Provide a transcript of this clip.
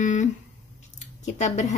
Kita